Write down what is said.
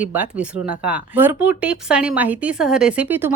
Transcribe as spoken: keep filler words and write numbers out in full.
अजिबात विसरू नका. भरपूर टिप्स आणि माहितीसह रेसिपी तुम्हाला.